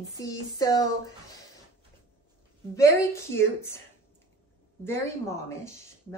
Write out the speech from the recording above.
See, so very cute, very momish.